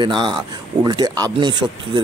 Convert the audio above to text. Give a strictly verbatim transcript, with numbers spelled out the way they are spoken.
না, উল্টে আপনি শত্রুদের।